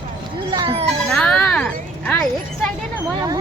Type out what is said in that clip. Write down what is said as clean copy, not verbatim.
ના, હા, એક સાઈડે ને.